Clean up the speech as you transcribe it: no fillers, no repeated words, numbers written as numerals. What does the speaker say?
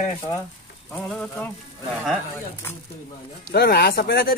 Soal. Oh, lu tong. Nah, Nah, sepeda teh.